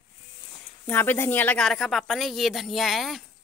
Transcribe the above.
यहाँ पे धनिया लगा रखा पापा ने, ये धनिया है।